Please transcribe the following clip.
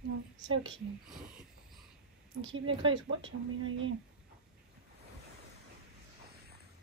Oh, so cute. You're keeping a close watch on me, are you?